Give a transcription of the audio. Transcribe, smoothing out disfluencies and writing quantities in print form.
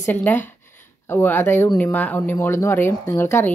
അതായത് ഉണ്ണിമോളെന്ന് പറയും, നിങ്ങൾക്കറിയാം.